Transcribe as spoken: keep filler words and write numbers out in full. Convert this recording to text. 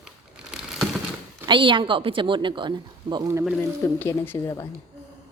ไอ้อีหยังเกาะเป็นสมุดนะก่อนนะบอกมึงนะมันเป็นปึ้มเขียนหนังสือแล้วบ่เนี่ย